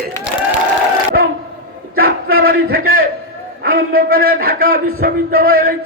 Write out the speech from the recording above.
যাত্রাবাড়ি থেকে আরম্ভ করে ঢাকা বিশ্ববিদ্যালয়ের।